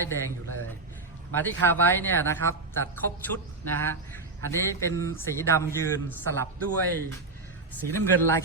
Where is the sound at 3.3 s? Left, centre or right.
Right.